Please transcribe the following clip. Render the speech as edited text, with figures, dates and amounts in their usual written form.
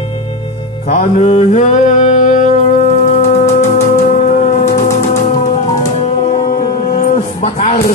Kanes Bakar.